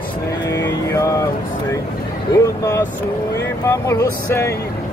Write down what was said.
Hussein, Ya Hussein, o nosso Imam Hussein.